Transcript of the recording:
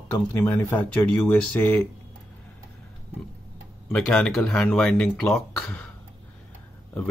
Company manufactured USA mechanical hand winding clock.